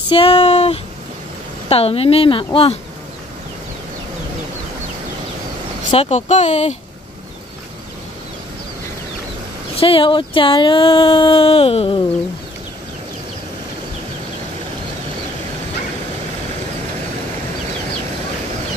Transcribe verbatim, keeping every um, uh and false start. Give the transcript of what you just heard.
Xe tàu mẹ mẹ mà wow sao có coi xe ô cha luôn.